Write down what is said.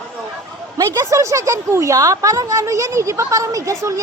May gasol siya dyan, kuya. Parang ano yan eh, di ba parang may gasol.